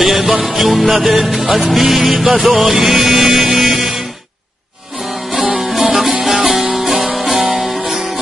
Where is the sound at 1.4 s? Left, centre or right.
Right.